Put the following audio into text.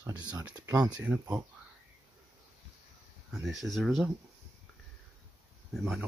So I decided to plant it in a pot, and this is the result. It might not